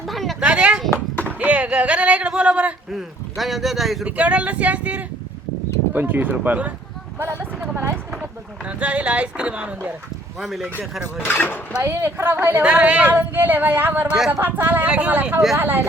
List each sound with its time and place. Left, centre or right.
0.1 s a sound: centre
0.3 s a sound: centre
1.2 s speech: right
2.9 s speech: centre
4.0 s speech: centre; by 7.9 s right
8.2 s speech: centre
10.4 s speech: centre
11.2 s speech: left
11.8 s speech: right
12.6 s speech: centre
14.8 s speech: centre
15.5 s speech: right